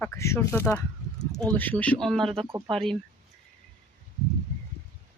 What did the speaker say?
Bakın şurada da oluşmuş. Onları da koparayım.